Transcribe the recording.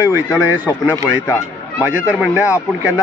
वयतलो हें स्वप्न पळयता. म्हाजें तर म्हणणें आपूण केन्ना.